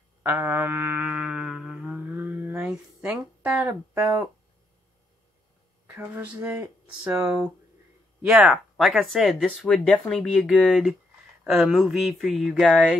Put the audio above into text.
I think that about covers it. So, yeah, like I said, this would definitely be a good movie for you guys.